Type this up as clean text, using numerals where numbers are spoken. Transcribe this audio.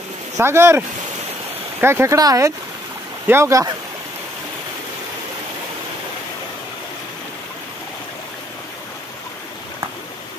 सागर काय खेकडा आहेत याव का?